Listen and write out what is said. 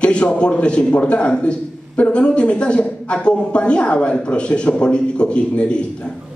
Que hizo aportes importantes, pero que en última instancia acompañaba el proceso político kirchnerista.